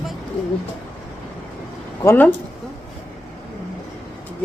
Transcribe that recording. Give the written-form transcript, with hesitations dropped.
Kollol.